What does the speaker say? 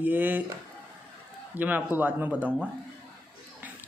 ये मैं आपको बाद में बताऊंगा।